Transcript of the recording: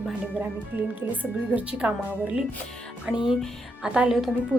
भांडे वगैरे आम्ही क्लीन केले, सगळी घरची कामं आवरली आणि आता आले होतो आम्ही.